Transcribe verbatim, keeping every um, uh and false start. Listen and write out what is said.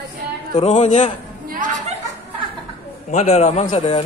Hatur nuhun nya. Kumaha daramang sadayana?